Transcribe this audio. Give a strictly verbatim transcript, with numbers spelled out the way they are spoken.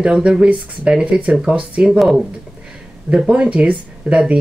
On the risks, benefits and costs involved. The point is that the